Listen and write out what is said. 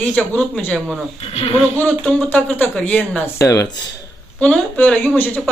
İyice kurutmayacağım bunu. Bunu kuruttun bu takır takır yenmez. Evet. Bunu böyle yumuşacık.